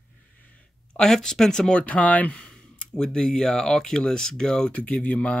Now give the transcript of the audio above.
I have to spend some more time with the Oculus Go to give you my